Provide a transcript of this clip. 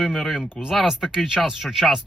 Ринку. Зараз такий час, що часто.